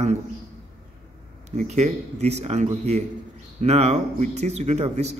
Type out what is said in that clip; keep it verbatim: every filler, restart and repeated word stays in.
Angle. Okay, this angle here. Now, we, since we don't have this